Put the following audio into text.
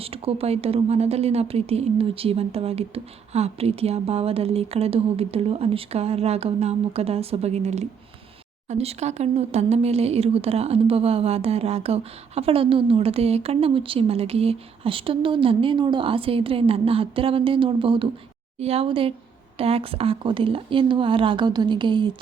ಎಷ್ಟು ಕೋಪ ಇದ್ದರೂ ಮನದಲ್ಲಿನ ಪ್ರೀತಿ ಇನ್ನೂ ಜೀವಂತವಾಗಿತ್ತು. ಆ ಪ್ರೀತಿಯ ಭಾವದಲ್ಲಿ ಕಳೆದು ಹೋಗಿದ್ದಳು ಅನುಷ್ಕಾ ರಾಘವ್ನ ಮುಖದ ಸೊಬಗಿನಲ್ಲಿ. ಅನುಷ್ಕಾ ಕಣ್ಣು ತನ್ನ ಮೇಲೆ ಇರುವುದರ ಅನುಭವವಾದ ರಾಘವ್ ಅವಳನ್ನು ನೋಡದೆಯೇ ಕಣ್ಣ ಮುಚ್ಚಿ ಮಲಗಿಯೇ, ಅಷ್ಟೊಂದು ನನ್ನೇ ನೋಡೋ ಆಸೆ ಇದ್ರೆ ನನ್ನ ಹತ್ತಿರ ಬಂದೇ ನೋಡಬಹುದು. ಯಾವುದೇ ಟ್ಯಾಕ್ಸ್ ಹಾಕೋದಿಲ್ಲ ಎನ್ನುವ ರಾಘವ್ ಧ್ವನಿಗೆ.